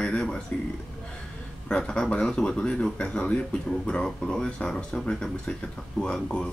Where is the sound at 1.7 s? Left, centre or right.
Centre.